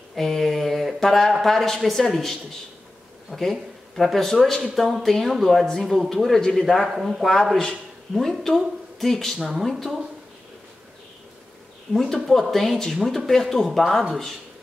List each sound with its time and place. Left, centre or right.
0.1 s a sound: centre
1.3 s speech: centre
6.9 s speech: centre
8.1 s speech: centre
11.9 s speech: centre